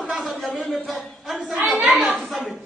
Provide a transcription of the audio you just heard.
Ka sɛ deɛ me mepɛ ɛne sɛ nka bɛrima ɛte sɛ me.